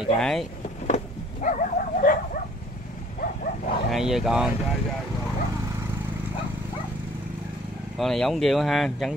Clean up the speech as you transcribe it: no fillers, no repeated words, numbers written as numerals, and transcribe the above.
Cái hai dê con. Con này giống kêu ha, trắng.